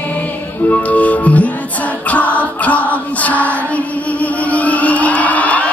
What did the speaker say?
เมื่อเธอครอบครองฉัน